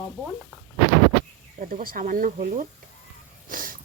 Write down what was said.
লবণ, এবার দেবো সামান্য হলুদ।